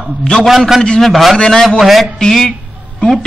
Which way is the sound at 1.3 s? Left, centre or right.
Centre.